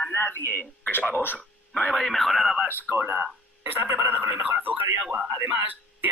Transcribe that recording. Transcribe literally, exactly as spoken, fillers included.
Nadie. Que sepamos. Nueva y mejorada Vascola. Está preparada con el mejor azúcar y agua. Además,